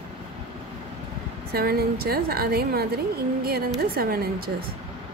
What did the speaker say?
7 inches. அதே மாதிரி இங்கேருந்து 7 இன்ச்சஸ்.